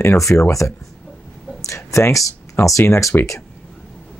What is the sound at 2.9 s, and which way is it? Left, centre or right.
Speech, left.